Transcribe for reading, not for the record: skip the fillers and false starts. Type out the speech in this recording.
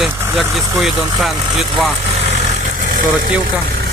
Як дискує Донфен G2 40.